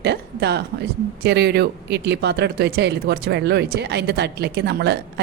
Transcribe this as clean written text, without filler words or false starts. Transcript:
ഇതാ ചെറിയൊരു ഇഡ്ഡലി പാത്രം എടുത്ത് വെച്ച് അതിൽ കുറച്ച് വെള്ളം ഒഴിച്ച് അതിന്റെ തട്ടിലേക്ക് നമ്മൾ